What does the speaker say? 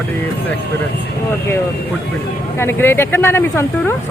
Years experience. Okay. Food field. కానీ great. ఎక్కడన్నా మీ సొంతూరు?